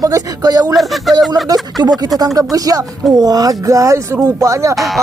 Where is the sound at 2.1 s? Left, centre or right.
Right.